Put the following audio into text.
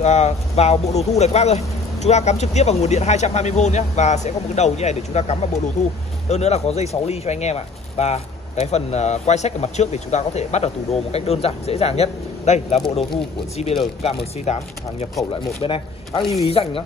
Vào bộ đồ thu này các bác ơi, chúng ta cắm trực tiếp vào nguồn điện 220V nhé, và sẽ có một cái đầu như này để chúng ta cắm vào bộ đồ thu. Hơn nữa là có dây 6 ly cho anh em ạ. Và cái phần quay sách ở mặt trước để chúng ta có thể bắt vào tủ đồ một cách đơn giản dễ dàng nhất. Đây là bộ đầu thu của JBL KMC8, hàng nhập khẩu loại 1 bên này. Bác lưu ý rằng nhá,